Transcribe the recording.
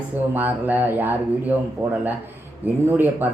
மாறல, யார் வீடியோவும் போடலை. என்னுடைய.